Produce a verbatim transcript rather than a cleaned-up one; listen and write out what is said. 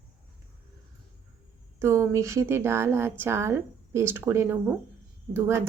তো মিক্সিতে ডাল আর চাল পেস্ট করে নেব দুবার।